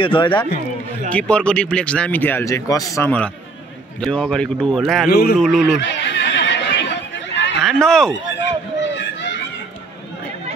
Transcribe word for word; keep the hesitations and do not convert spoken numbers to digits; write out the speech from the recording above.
जयदा किपरको reflex दामी थियो अहिले चाहिँ कसम होला। त्यो अगाडिको डुओ ला लु लु लु लु हान्नु।